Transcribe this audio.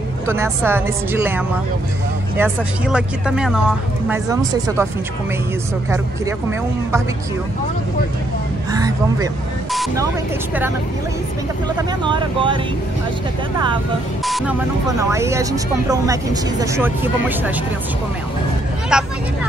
Tô nesse dilema. Essa fila aqui tá menor, mas eu não sei se eu tô afim de comer isso. Eu queria comer um barbecue. Ai, vamos ver. Não aguentei esperar na fila e se bem que a fila tá menor agora, hein? Acho que até dava. Não, mas não vou não. Aí a gente comprou um mac and cheese, achou aqui, vou mostrar as crianças comendo. Tá.